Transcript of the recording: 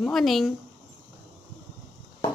Morning.